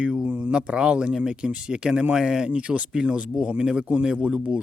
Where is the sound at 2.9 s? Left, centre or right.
Right.